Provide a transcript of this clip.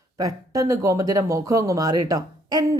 പെട്ടെന്ന് ഗോമതിയുടെ മുഖം അങ്ങ് മാറി കേട്ടോ. എന്താ?